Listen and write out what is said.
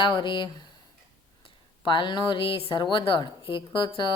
पालनोरी सर्व दळ. एकच.